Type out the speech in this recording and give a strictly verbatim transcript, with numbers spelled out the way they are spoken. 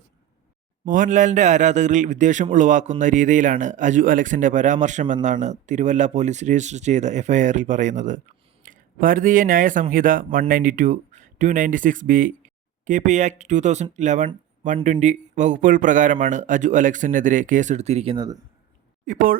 മോഹൻലാലിന്റെ ആരാധകരിൽ വിദ്വേഷം ഉളവാക്കുന്ന രീതിയിലാണ് അജു അലക്സിന്റെ പരാമർശമെന്നാണ് തിരുവല്ല പോലീസ് രജിസ്റ്റർ ചെയ്ത എഫ്ഐആറിൽ പറയുന്നത്. ഭാരതീയ ന്യായ സംഹിത one ninety two, two ninety six B, K P Act two thousand eleven, one twenty വകുപ്പുകൾ പ്രകാരമാണ് അജു അലക്സിനെതിരെ കേസെടുത്തിരിക്കുന്നത്. ഇപ്പോൾ.